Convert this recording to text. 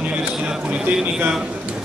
Universidad Politécnica.